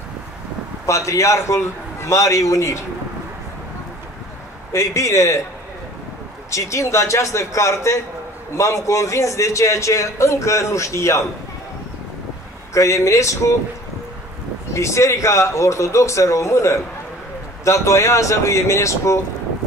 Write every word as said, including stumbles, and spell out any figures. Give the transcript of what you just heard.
Patriarhul Marii Uniri. Ei bine, citind această carte, m-am convins de ceea ce încă nu știam, că Eminescu, Biserica Ortodoxă Română, datorează lui Eminescu.